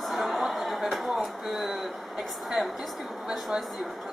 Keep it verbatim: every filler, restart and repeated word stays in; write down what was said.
C'est le mode de repos un peu extrême. Qu'est-ce que vous pouvez choisir?